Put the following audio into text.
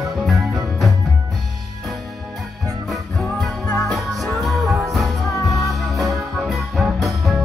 And we could not choose the timing.